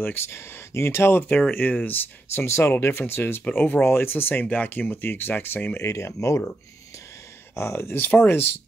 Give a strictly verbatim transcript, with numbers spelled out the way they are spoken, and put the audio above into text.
You can tell that there is some subtle differences, but overall it's the same vacuum with the exact same eight amp motor. Uh, as far as